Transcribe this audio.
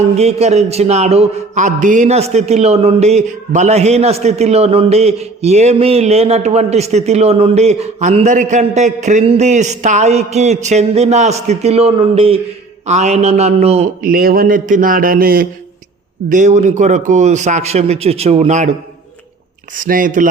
అంగీకరించినాడు. ఆ దీన స్థితిలో నుండి, బలహీన స్థితిలో నుండి, ఏమీ లేనటువంటి స్థితిలో నుండి, అందరికంటే క్రింది స్థాయికి చెందిన స్థితిలో నుండి ఆయన నన్ను లేవనెత్తినాడని దేవుని కొరకు సాక్ష్యం ఇచ్చుచు ఉన్నాడు. స్నేహితుల.